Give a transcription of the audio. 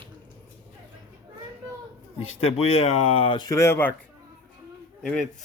İşte bu ya. Şuraya bak. Evet.